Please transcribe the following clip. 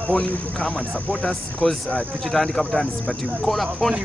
Upon you to come and support us because tukitandika butandisi, but we call upon you.